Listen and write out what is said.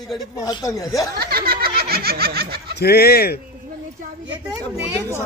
गणित में हाथ तंग है क्या? 6। ये तो एक।